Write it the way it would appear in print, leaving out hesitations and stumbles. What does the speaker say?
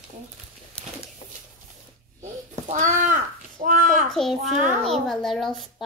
Wow. Wow. Okay, if you leave a little spot.